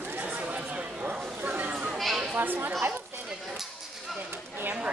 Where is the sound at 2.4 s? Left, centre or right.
Right.